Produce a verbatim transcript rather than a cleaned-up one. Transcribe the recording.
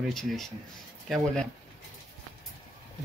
Congratulation. क्या बोले?